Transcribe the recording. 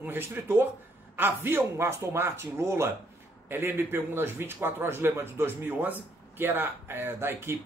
Um restritor. Havia um Aston Martin Lola LMP1 nas 24 horas de Le Mans de 2011, que era da equipe.